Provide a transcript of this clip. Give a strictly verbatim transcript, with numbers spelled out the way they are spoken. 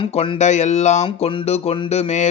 கொண்ட எல்லாம் கொண்டு கொண்டு மேல்.